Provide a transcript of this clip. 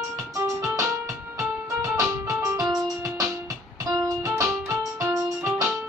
(no speech)